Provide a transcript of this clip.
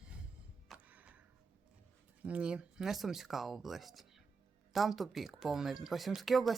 Ні, не Сумська область. Там тупік повний. По Сумській області.